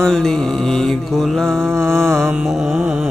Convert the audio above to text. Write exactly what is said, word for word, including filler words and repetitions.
गुलामों।